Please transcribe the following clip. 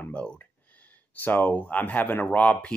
mode. So I'm having a Rob P.